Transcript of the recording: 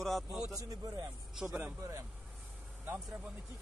Ну от це не беремо. Це Що берем? Не берем. Нам треба не тільки.